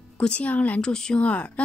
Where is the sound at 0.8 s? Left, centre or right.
Centre.